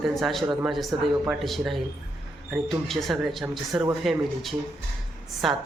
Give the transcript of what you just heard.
त्यांचा आशीर्वाद माझ्या सदैव पाठीशी राहील आणि तुमच्या सगळ्याची, आमच्या सर्व फॅमिलीची साथ.